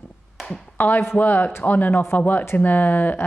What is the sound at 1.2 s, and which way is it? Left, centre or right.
Speech, left.